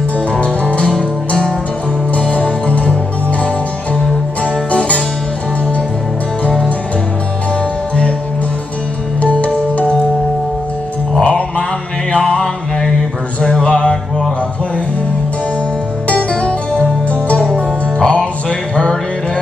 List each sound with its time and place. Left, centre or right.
0.3 s music: left
0.8 s music: centre
2.1 s music: left
4.6 s music: left
9.2 s music: left
11.2 s music: left
16.1 s music: left